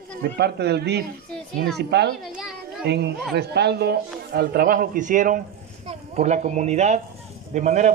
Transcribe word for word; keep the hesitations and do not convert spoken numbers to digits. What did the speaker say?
De parte del D I F municipal, en respaldo al trabajo que hicieron por la comunidad de manera